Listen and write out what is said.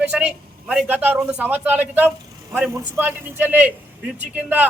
అని మరి గత 2 సంవత్సరాల క్రితం మరి మున్సిపాలిటీ నుంచి వెళ్ళి బ్రిడ్జి కింద.